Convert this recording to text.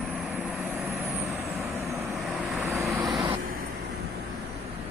(no speech)